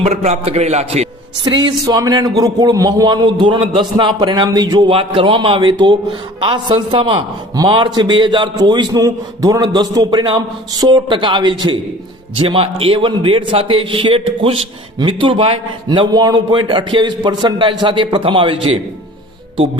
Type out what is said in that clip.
Number પ્રાપ્ત કરેલા છે. શ્રી સ્વામિનારાયણ ગુરુકુળ મહુવાનું ધોરણ 10ના પરિણામની જો વાત કરવામાં આવે તો આ સંસ્થામાં માર્ચ 2024નું ધોરણ 10નું પરિણામ 100% આવેલ છે, જેમાં A1 grade સાથે શેઠ ખુશ મિતુલભાઈ 99.28 પર્સન્ટાઇલ સાથે પ્રથમ આવેલ છે. તો.